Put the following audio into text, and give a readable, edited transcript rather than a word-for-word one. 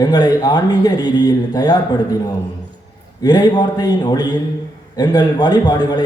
எங்களை ஆன்மீக ரீதியில் தயார்படுத்தினோம். இறை வார்த்தையின் ஒளியில் எங்கள் வழிபாடுகளை.